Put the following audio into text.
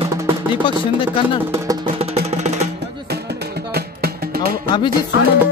Deepak Shinde Kannada, Abhijit Sonawane.